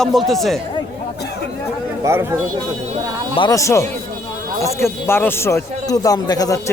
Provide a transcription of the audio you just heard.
দাম বলতেছে 1200। আজকে 1200 একটু দাম দেখা যাচ্ছে।